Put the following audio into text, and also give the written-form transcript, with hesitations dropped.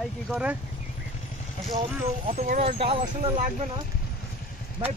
কি করে অত বড় ডাল আসলে লাগবে না ভাই।